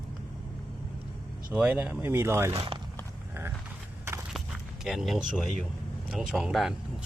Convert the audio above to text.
สวยนะ ไม่มีรอยเลย แกนยังสวยอยู่ทั้งสองด้าน